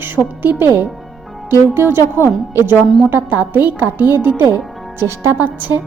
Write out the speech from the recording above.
শক্তি পেয়ে কেউ কেউ যখন এ জন্মটা তাতেই কাটিয়ে দিতে চেষ্টা পাচ্ছে।